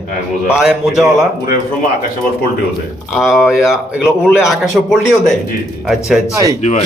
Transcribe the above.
হ্যাঁ, পায়ে মোজাওয়ালা। উড়ে সময় আকাশে আবার পোল্ট্রিও দেয়। এগুলো উড়লে আকাশে পোল্ট্রিও দেয়। জি। আচ্ছা আচ্ছা।